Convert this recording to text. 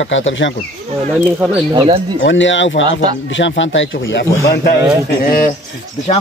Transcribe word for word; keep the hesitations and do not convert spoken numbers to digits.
Fakkaata bishaan kun. Laandiin kana inni. Wanni afaan afaan bishaan Faantaa jechuun kiyya afaan. Bishaan.